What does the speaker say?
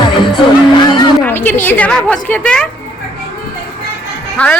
আমিকে নিয়ে যাবা ভোজ খেতে? ভালো।